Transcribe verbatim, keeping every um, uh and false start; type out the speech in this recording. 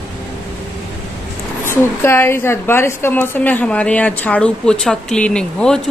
So guys, आज बारिश का मौसम है, हमारे यहाँ झाड़ू पोछा क्लीनिंग हो चुकी।